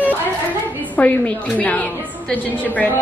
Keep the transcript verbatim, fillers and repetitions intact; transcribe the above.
What are you making now? The gingerbread.